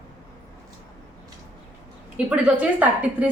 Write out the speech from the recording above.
ఇప్పుడు ఇది వచ్చేసి 33.